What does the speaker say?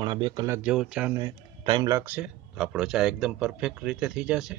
1.75 કલાક જેવો ચાને ટાઈમ લાગશે, તો આપણો ચા એકદમ પરફેક્ટ રીતે થઈ જશે.